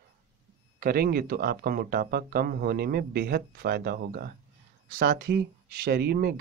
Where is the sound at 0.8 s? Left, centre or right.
Right.